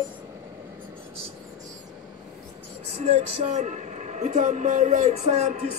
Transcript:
Selection. With on my right scientist.